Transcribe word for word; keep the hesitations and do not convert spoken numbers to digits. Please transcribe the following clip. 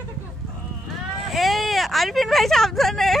এই আরফিন ভাই সাবধানে।